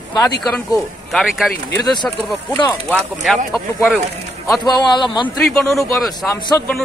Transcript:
प्राधिकरणको कार्यकारी निर्देशकको रूपमा पुनः उहाँको म्याद थप्नु पर्यो अथवा उहाँलाई मन्त्री बनाउनु पर्यो, सांसद बनाउनु।